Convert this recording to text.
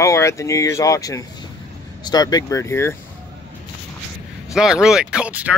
Oh, we're at the New Year's auction. Start Bigbird here. It's not really a cold start.